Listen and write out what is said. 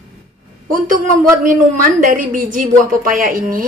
Untuk membuat minuman dari biji buah pepaya ini,